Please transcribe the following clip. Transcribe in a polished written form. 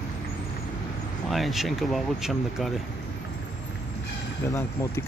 Այն շենքը վաղուց չեմ նկարել։ Գնանք մոտիկ։